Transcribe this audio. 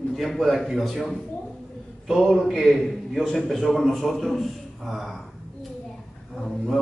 Un tiempo de activación. Todo lo que Dios empezó con nosotros a un nuevo